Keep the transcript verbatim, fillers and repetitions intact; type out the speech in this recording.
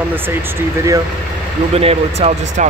On this H D video, you'll have been able to tell just how